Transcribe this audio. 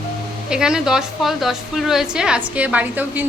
এখানে 10 ফল 10 ফুল রয়েছে। আজকে বাড়িতেও কিন্তু।